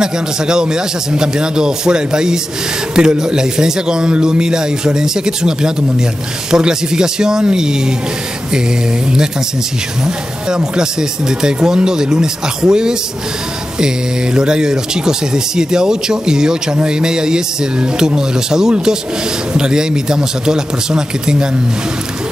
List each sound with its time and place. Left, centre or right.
0.0 s speech: centre
10.0 s speech: centre